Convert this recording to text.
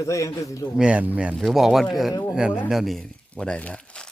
ตัวเองก็สิรู้ แม่นแม่นไปบอกว่าเออแนวนี้แนวนี้บ่ได้แล้ว